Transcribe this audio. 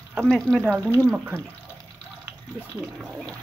अब मैं इसमें डाल दूँगी मक्खन। बिस्मिल्लाह।